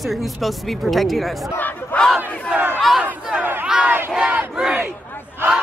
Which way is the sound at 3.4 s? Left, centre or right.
Right.